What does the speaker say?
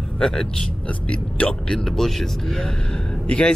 She must be ducked in the bushes. Yeah. You guys.